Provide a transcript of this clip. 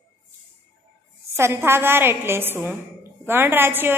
સંથાગાર એટલે શું? ગણરાજ્યો.